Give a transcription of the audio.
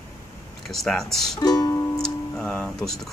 Because that's those are the